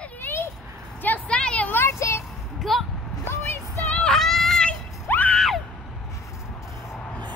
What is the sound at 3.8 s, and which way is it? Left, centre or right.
Child singing, centre.